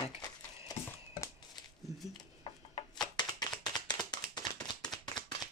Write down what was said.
Weg.